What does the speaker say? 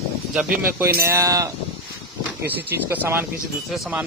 जब भी मैं कोई नया किसी चीज़ का सामान किसी दूसरे सामान।